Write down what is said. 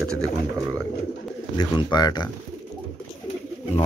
আছে, দেখুন ভালো লাগবে। দেখুন পায়রাটা।